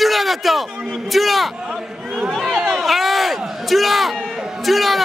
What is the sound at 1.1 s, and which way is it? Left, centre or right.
Speech, centre.